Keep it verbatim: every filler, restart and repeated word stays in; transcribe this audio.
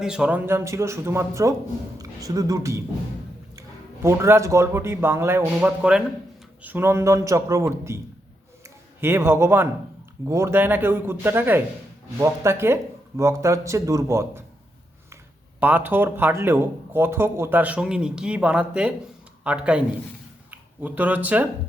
সরঞ্জাম ছিল শুধুমাত্র শুধু দুটি। পোটরাজ গল্পটি বাংলায় অনুবাদ করেন সুনন্দন চক্রবর্তী। হে ভগবান, গোর দেয় না কেউ ওই কুত্তাটাকে? বক্তাকে? বক্তা হচ্ছে দুর্পথ। পাথর ফাটলেও কথক ও তার সঙ্গিনী কি বানাতে আটকায়নি? উত্তর হচ্ছে।